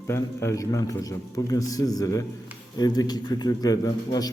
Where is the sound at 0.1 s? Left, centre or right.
Centre.